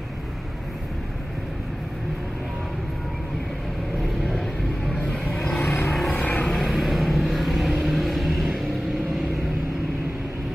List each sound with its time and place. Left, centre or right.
5.1 s vehicle: centre
6.1 s vehicle: left
6.5 s vehicle: centre